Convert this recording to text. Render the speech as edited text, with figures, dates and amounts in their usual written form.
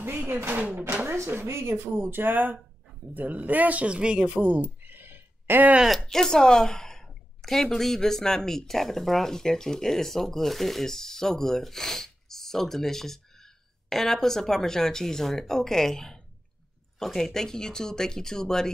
Vegan food, delicious vegan food, y'all. Delicious vegan food. And it's all, can't believe it's not meat. Tabitha Brown, eat that too. It is so good. It is so good. So delicious. And I put some Parmesan cheese on it. Okay. Okay, thank you, YouTube. Thank you, TubeBuddy.